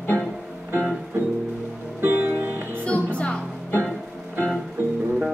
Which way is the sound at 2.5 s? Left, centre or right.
Right.